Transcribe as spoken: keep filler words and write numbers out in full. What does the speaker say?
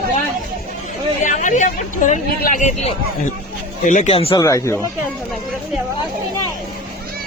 એટલે કેન્સલ રાખ્યું.